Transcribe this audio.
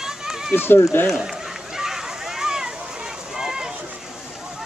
It's third down.